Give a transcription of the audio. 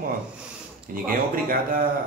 E ninguém é obrigado a.